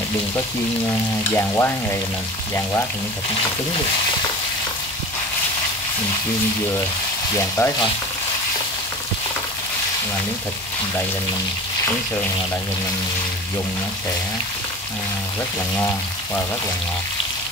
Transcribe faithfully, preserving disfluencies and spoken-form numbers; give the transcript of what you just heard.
Đừng có chiên vàng quá ngày mình vàng quá thì miếng thịt nó sẽ cứng đi. Mình chiên vừa vàng tới thôi là miếng thịt đại gia đình mình, miếng sườn mà đại gia đình mình dùng nó sẽ rất là ngon và rất là ngọt.